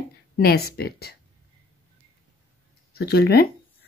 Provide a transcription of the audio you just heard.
Nesbit. So children,